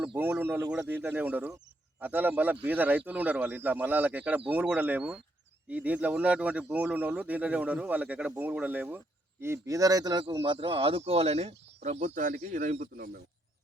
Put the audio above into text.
భూములు ఉన్న వాళ్ళు కూడా దీంట్లోనే ఉండరు. అతను మళ్ళీ బీద రైతులు ఉండరు వాళ్ళ ఇంట్లో, మళ్ళీ వాళ్ళకి ఎక్కడ భూములు కూడా లేవు. ఈ దీంట్లో ఉన్నటువంటి భూములు ఉన్న వాళ్ళు దీంట్లోనే ఉండరు, వాళ్ళకి ఎక్కడ భూములు కూడా లేవు. ఈ బీద రైతులకు మాత్రం ఆదుకోవాలని ప్రభుత్వానికి విన్నవింపుతున్నాం మేము.